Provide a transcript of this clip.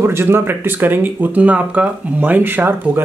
और जितना प्रैक्टिस करेंगे उतना आपका माइंड शार्प होगा।